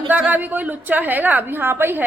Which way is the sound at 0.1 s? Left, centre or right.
Right.